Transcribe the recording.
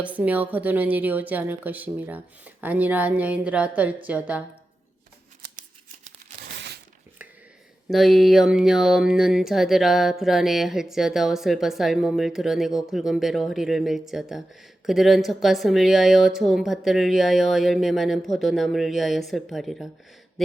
없으며 거두는 일이 오지 않을 것임이라. 아니라 여인들아 떨지어다. 너희 염려 없는 자들아 불안해할지어다. 옷을 벗어 알몸을 드러내고 굵은 베로 허리를 맬지어다. 그들은 젖가슴을 위하여 좋은 밭들을 위하여 열매 많은 포도나무를 위하여 슬퍼하리라.